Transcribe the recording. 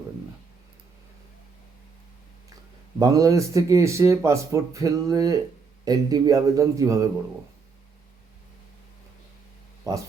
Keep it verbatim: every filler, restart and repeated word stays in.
না। বাংলাদেশ থেকে এসে পাসপোর্ট ফেললে এলটিভি আবেদন কিভাবে করব? পাসপোর্ট।